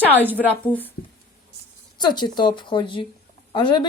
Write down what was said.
Cześć, wrapów. Co cię to obchodzi? A żeby